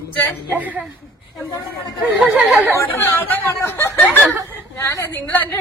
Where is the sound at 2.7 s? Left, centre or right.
Left.